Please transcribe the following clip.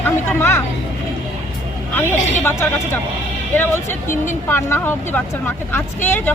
আমি তো মা, আমি হচ্ছে কি বাচ্চার কাছে যাব। এরা বলছে 3 দিন পার না হওয়া অবধি বাচ্চার মাকে। আজকে।